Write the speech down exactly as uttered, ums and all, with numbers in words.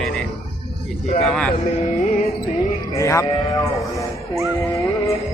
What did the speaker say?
นี่ E T เก้าห้า นี่ครับ